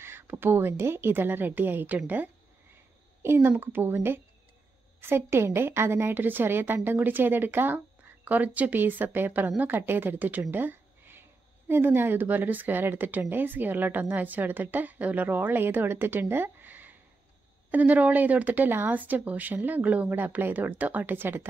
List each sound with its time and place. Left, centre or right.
0.3 s a woman's voice: right
3.2 s a woman's voice: right